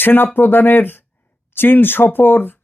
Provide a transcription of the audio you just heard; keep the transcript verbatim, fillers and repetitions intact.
সেনাপ্রধানের চীন সফর।